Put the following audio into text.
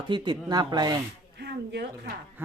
ที่ติดหน้าแปลง ห้ามเยอะค่ะ